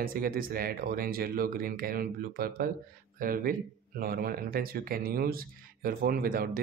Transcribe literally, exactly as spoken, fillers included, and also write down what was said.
See this red, orange, yellow, green, canon, blue, purple color will normal. And friends, you can use your phone without this.